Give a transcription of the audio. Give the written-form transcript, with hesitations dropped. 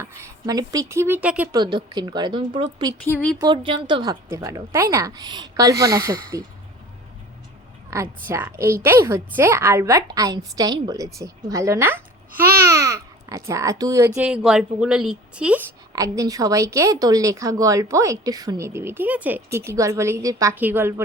মানে পৃথিবীটাকে প্রদক্ষিণ করে। তুমি পুরো পৃথিবী পর্যন্ত ভাবতে পারো, তাই না? কল্পনা শক্তি। আচ্ছা, এইটাই হচ্ছে আলবার্ট আইনস্টাইন বলেছে। ভালো না? হ্যাঁ। আচ্ছা, আর তুই ওই যে গল্পগুলো লিখছিস, একদিন সবাইকে তোর লেখা গল্প একটু শুনিয়ে দিবি, ঠিক আছে? কী কী গল্প লিখেছিস? পাখির গল্প।